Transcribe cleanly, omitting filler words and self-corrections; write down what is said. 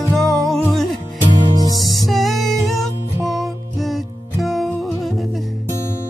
Alone. Say you won't let go.